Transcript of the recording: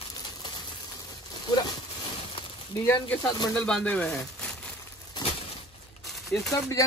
पूरा डिजाइन के साथ बंडल बांधे हुए हैं। ये सब डिजाइन।